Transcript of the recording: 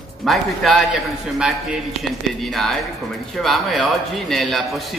Maico Italia con i suoi marchi elici Antenna Air, come dicevamo, e oggi nella possibilità.